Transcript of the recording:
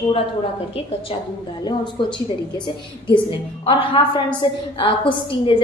थोड़ा थोड़ा करके कच्चा दूध डालें और उसको अच्छी तरीके से घिस लें। और हाँ फ्रेंड्स, कुछ टीनेजर।